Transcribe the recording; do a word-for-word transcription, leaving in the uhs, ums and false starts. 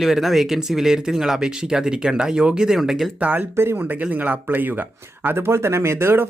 വരുന്ന വേക്കൻസി വിലയിരുത്തി നിങ്ങൾ അപേക്ഷിക്കാതിരിക്കേണ്ട. യോഗ്യതയുണ്ടെങ്കിൽ, താല്പര്യമുണ്ടെങ്കിൽ നിങ്ങൾ അപ്ലൈ ചെയ്യുക. അതുപോലെ തന്നെ മെത്തേഡ് ഓഫ്.